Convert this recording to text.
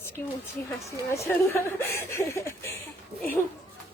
কি মুচকি হাসি, মাশাআল্লাহ।